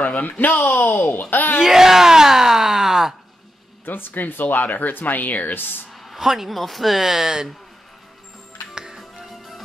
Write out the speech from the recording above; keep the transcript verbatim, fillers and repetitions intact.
Of him. No! Uh, Yeah! Don't scream so loud, it hurts my ears. Honey muffin!